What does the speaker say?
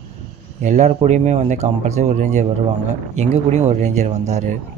எல்லார் கூடயுமே வந்து கம்பல்சரி ஒரு ரேஞ்சர் வருவாங்க. எங்கள் கூடயும் ஒரு ரேஞ்சர் வந்தார்.